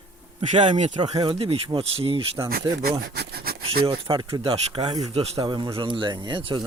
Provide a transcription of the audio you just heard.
Musiałem je trochę odymić mocniej niż tamte, bo przy otwarciu daszka już dostałem użądlenie, co